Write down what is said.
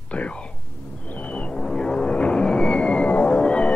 たよ。